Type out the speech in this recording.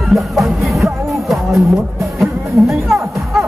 อยากฟังอีกครั้งก่อนหมดคืนนี้อ่ะ